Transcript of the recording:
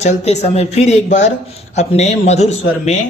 चलते समय फिर एक बार अपने मधुर स्वर में।